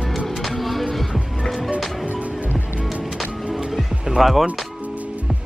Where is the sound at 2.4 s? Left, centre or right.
Right.